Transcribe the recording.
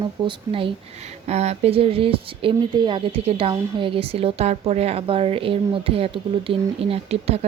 Post নাই। পেজের rich এমনিতেই আগে থেকে ডাউন হয়ে গেছিলো, তারপরে আবার এর মধ্যে এতগুলো দিন ইনঅ্যাক্টিভ থাকার।